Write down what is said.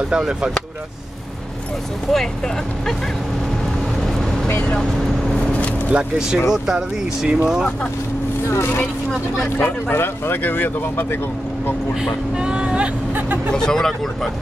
Infaltables facturas. Por supuesto. Pedro. La que llegó tardísimo. No. Primerísimo primer plano. Pará que voy a tomar mate con culpa. Con sabor a culpa.